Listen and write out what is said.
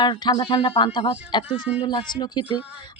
আর ঠান্ডা ঠান্ডা পান্তা ভাত এত সুন্দর লাগছিল খেতে।